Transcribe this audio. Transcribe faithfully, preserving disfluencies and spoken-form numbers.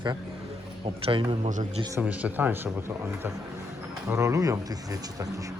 Obczajmy, może gdzieś są jeszcze tańsze, bo to oni tak rolują tych, wiecie, takich.